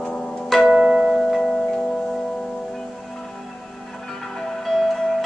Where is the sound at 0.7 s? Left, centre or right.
Right.